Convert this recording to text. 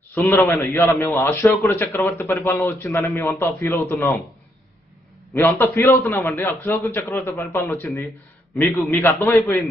సుందరమైన ఇవాళ మేము అశోకుడు చక్రవర్తి పరిపాలన వచ్చిందని మేమంతా ఫీల్ అవుతున్నాం. మేమంతా ఫీల్ అవుతున్నామండి. అశోకుడు చక్రవర్తి పరిపాలన వచ్చింది, మీకు అర్థమైపోయింది.